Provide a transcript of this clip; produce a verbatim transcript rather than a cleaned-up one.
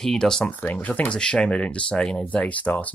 He does something, which I think is a shame they don't just say, you know, they start.